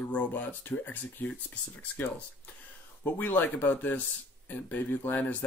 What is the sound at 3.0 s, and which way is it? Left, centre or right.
Speech, left.